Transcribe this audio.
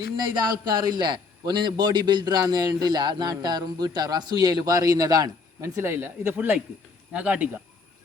പിന്നെ ഇത് ആൾക്കാരില്ലേ, ഒന്ന് ബോഡി ബിൽഡറാന്ന് കണ്ടില്ല, നാട്ടാറും വീട്ടാറും അസൂയയിൽ പറയുന്നതാണ്. മനസ്സിലായില്ല? ഇത് ഫുള്ളായിക്ക് ഞാൻ കാട്ടിക്കാം.